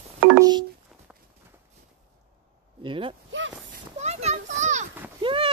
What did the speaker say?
You hear that? Yes. Waterfall. Yeah.